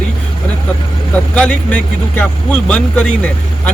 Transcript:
અને તત્કાલિક મેં કીધું કે આ પુલ બંધ કરીને.